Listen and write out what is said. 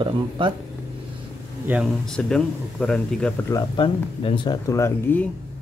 4, yang sedang ukuran 3/8, dan satu lagi.